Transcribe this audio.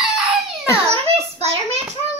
You want to be Spider-Man, Charlie?